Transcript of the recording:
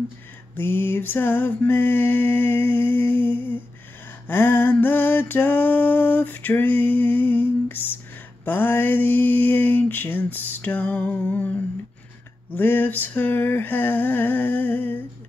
Leaves of May, and the dove drinks by the ancient stone, lifts her head.